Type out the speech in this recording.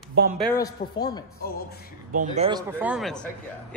Bomberos Performance. Oh, okay. Bomberos Performance. Heck yeah.